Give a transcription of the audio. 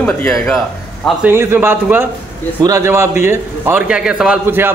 बतियाएगा। आपसे इंग्लिश में बात हुआ, पूरा जवाब दिए। और क्या क्या सवाल पूछे?